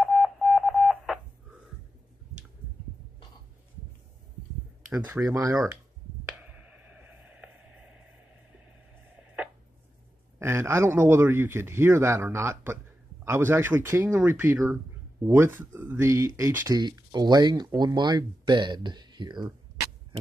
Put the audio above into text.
And 3 MIR. And I don't know whether you could hear that or not, but I was actually keying the repeater with the HT laying on my bed here.